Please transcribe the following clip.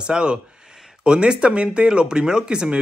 Honestamente, lo primero que se me